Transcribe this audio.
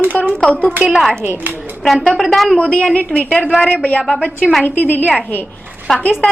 करून कौतुक केलं आहे. पंतप्रधान मोदी यांनी ट्विटरद्वारे याबाबतची माहिती दिली आहे. पाकिस्तान.